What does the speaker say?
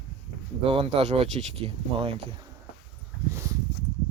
Довантажувачечки маленькі.